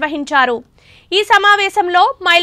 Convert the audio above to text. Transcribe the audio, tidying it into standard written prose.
నిర్వహించారు. ఈ సమావేశంలో.